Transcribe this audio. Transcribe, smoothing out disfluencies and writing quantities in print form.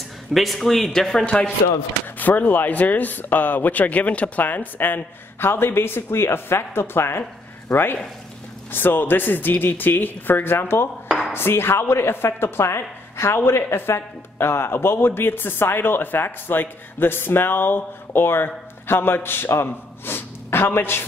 Basically, different types of fertilizers which are given to plants and how they basically affect the plant, right? So this is DDT, for example. See, how would it affect the plant? How would it affect, what would be its societal effects, like the smell or how much